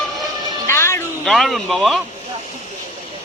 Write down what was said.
দারুণ। দারুণ বাবা।